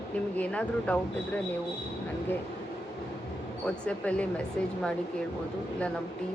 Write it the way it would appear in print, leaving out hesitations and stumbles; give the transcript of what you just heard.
ನಿಮ್ಗೆ ಏನಾದರೂ ಡೌಟ್ ಇದ್ದರೆ ನೀವು ನನಗೆ ವಾಟ್ಸಪ್ಪಲ್ಲಿ ಮೆಸೇಜ್ ಮಾಡಿ ಕೇಳ್ಬೋದು, ಇಲ್ಲ ನಮ್ಮ ಟೀಮ್.